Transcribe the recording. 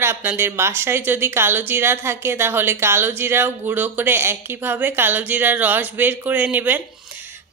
আপনাদের বাসায় যদি কালো জিরা থাকে তাহলে কালো জিরাও গুঁড়ো করে একইভাবে কালো জিরার রস বের করে নেবেন।